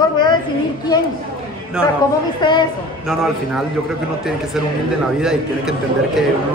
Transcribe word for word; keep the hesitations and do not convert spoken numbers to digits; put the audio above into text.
Voy a decidir quién. O sea, No, no. ¿cómo viste eso? No, no, al final yo creo que uno tiene que ser humilde en la vida y tiene que entender que uno